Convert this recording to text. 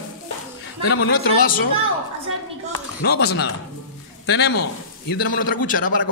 Tenemos nuestro vaso. No pasa nada. Tenemos nuestra cuchara para